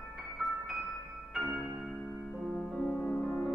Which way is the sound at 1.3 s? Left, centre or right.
Centre.